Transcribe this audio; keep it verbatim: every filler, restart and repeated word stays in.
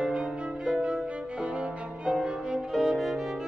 (no speech)